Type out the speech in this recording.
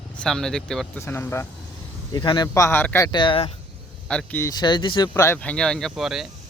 সামনে দেখতে পারতেছেন আমরা এখানে পাহাড় কাটা আর কি শেষ দিছে, প্রায় ভাঙ্গা ভাঙ্গা পরে।